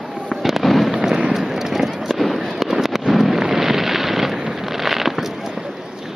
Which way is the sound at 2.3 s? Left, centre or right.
Centre.